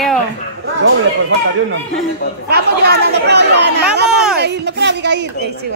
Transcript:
Doble por falta de uno. Vamos, Joana, no creo, Joana. Vamos. Abigail, no creo, Abigail.